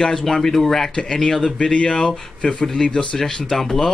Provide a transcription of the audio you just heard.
You guys want me to react to any other video, feel free to leave those suggestions down below.